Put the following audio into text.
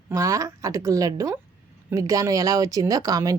మా అటుకుల లడ్డు. మీకు గాను ఎలా వచ్చిందో కామెంట్.